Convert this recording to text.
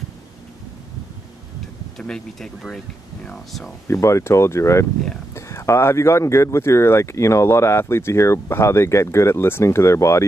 To make me take a break, you know, so. Your body told you, right? Yeah. Have you gotten good with your, like, you know, a lot of athletes, you hear how they get good at listening to their body.